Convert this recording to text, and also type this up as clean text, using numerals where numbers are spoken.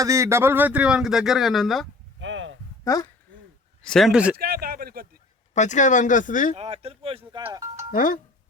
అది 5531కి దగ్గరగానే ఉందా? ఆ? Same to. పచ్చికాయ పనికి వస్తుంది. తెలుపు వచ్చింది కాయ. ఆ?